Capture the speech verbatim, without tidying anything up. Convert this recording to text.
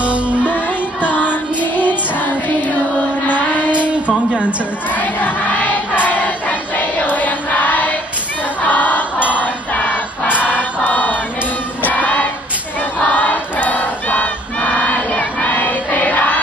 ไหมตอนนี้เธอไปอยู่ไหน ฟ้องกันเธอ ใจจะให้ใครและฉันจะอยู่อย่างไร จะขอพรจากฟ้าข้อหนึ่งได้จะขอเธอกลับมาอยากให้ไปรัก